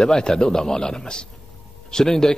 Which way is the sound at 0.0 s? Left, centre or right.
Centre.